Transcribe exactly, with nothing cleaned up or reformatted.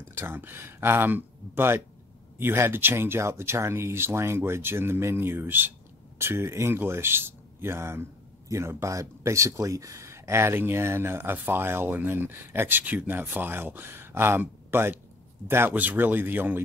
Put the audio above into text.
At the time. Um, but you had to change out the Chinese language in the menus to English, um, you know, by basically adding in a, a file and then executing that file. Um, but that was really the only